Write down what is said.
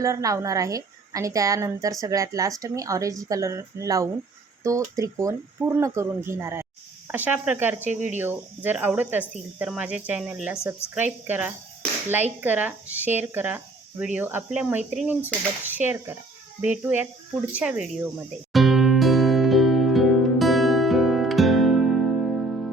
Colour लावणार आहे आणि त्यानंतर सगळ्यात लास्ट मी ऑरेंज कलर लावून तो त्रिकोण पूर्ण करून घेणार आहे. अशा प्रकारचे व्हिडिओ जर आवडत असतील तर माझ्या चॅनलला सबस्क्राईब करा, लाईक करा, शेअर करा, व्हिडिओ आपल्या मैत्रिणींसोबत शेअर करा. भेटूयात पुढच्या व्हिडिओमध्ये.